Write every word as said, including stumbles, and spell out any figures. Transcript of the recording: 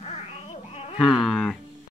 Hmm.